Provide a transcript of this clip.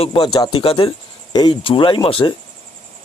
বা জাতিকাদের এই জুলাই মাসে।